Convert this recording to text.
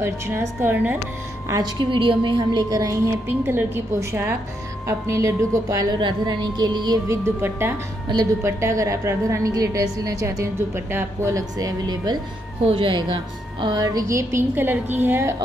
Archana's corner. आज की video में हम लेकर आए हैं पिंक कलर की पोशाक अपने लड्डू गोपाल और राधा रानी के लिए विद दुपट्टा। मतलब दुपट्टा अगर आप राधा रानी के लिए ड्रेस लेना चाहते हैं तो दुपट्टा आपको अलग से अवेलेबल हो जाएगा। और ये पिंक कलर की है।